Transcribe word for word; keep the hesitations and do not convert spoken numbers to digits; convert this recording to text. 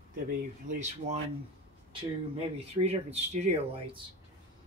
There'll be at least one, two, maybe three different studio lights.